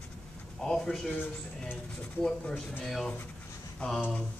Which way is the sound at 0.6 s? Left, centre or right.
Centre.